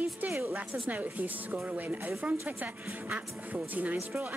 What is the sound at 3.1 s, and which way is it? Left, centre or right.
Speech, right.